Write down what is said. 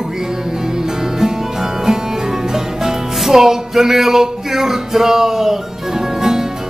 Falta nela o teu retrato.